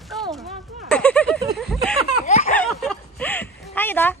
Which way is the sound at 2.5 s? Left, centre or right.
Centre.